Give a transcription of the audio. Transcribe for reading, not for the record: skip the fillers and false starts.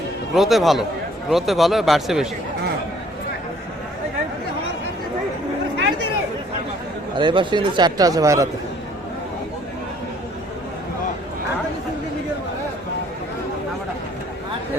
গ্রোথে ভালো, গ্রোথে ভালো, বাড়ছে বেশি। আর এবার কিন্তু চারটা আছে বাইরাতে।